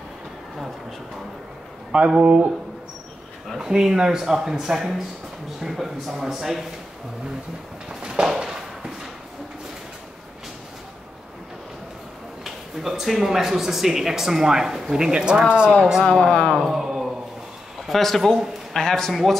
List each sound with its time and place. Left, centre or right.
1.9 s speech: centre
3.5 s a man's voice: centre
7.9 s a sound: centre
12.4 s speech: centre
15.7 s a man's voice: centre
16.0 s speech: centre
16.5 s speech: centre
17.8 s a man's voice: centre